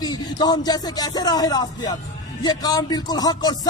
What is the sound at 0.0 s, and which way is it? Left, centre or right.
Speech, centre.